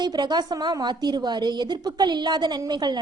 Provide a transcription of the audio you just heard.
பிரகாசமா மாத்திருவாரு. எதிர்ப்புகள் இல்லாத நன்மைகள்.